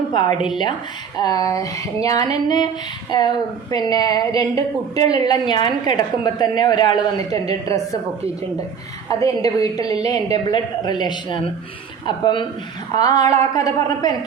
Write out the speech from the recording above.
പാടില്ല. ഞാൻ തന്നെ പിന്നെ രണ്ട് കുട്ടികളുള്ള ഞാൻ കിടക്കുമ്പോൾ തന്നെ ഒരാൾ വന്നിട്ട് എന്റെ ഡ്രസ്സ് പൊക്കിയിട്ടുണ്ട്. അത് എന്റെ വീട്ടിലുള്ള എന്റെ ബ്ലഡ് റിലേഷനാണ്. അപ്പം ആ ആൾ ആ കഥ പറഞ്ഞപ്പോൾ എനിക്ക്.